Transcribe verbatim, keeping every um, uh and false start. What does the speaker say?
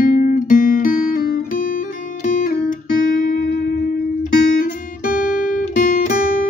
(no speech)